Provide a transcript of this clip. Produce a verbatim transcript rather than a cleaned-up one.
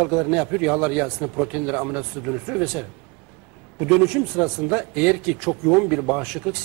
Salgıları ne yapıyor? Yağlar yağsını, proteinleri amino asite dönüştürüyor vesaire. Bu dönüşüm sırasında eğer ki çok yoğun bir bağışıklık